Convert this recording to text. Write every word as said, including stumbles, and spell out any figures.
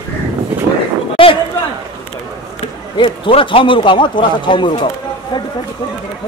ये थोड़ा छाव में रुकाओ, थोड़ा सा छाव में रुकाओ।